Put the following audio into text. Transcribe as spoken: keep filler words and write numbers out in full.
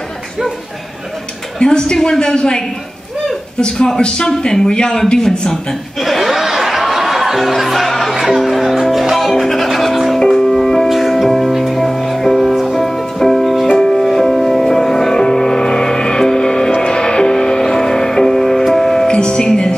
Now let's do one of those, like, let's call it, or something where y'all are doing something. Okay, sing this.